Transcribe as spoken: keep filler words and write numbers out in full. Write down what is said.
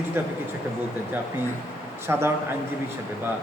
যদি আপনি কিছু একটা বলতেন যে আপনি সাধারণ আইনজীবী হিসেবে বা।